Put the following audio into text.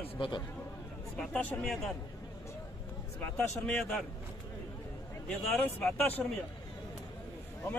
17. 1700 ضارن. 1700 ضارن. Iḍaren 1700.